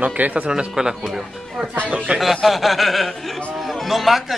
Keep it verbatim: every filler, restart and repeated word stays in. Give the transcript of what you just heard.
No, que estás en una escuela, Julio. No maca.